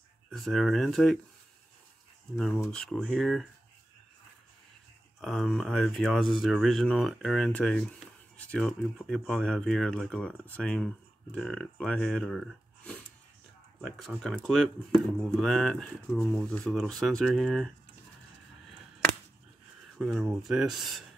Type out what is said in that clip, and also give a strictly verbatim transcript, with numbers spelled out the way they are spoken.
Is the air intake. And then remove the screw here. Um, I have yours is the original air intake. Still, you, you probably have here like a same their flathead or like some kind of clip. Remove that. We remove this little sensor here. We're gonna remove this.